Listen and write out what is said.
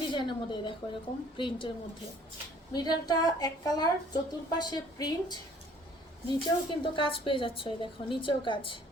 ডিজাইনের মধ্যে দেখো এরকম প্রিন্টের মধ্যে, মিডলটা এক কালার, চতুর্পাশে প্রিন্ট, নিচেও কিন্তু কাজ পেয়ে যাচ্ছে। দেখো নিচেও কাজ।